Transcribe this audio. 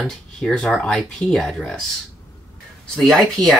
And here's our IP address. So the IP